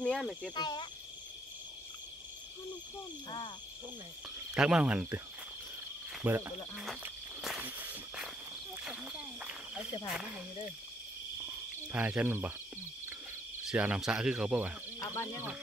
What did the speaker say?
เมียไม่เก็บ ทักมาหันติ เบิดละ เอาเสื้อผ้ามาให้อยู่เด้อ พาฉันมันบ่ เสียน้ำสะคือเขาบ่วะ เอาบ้านยัง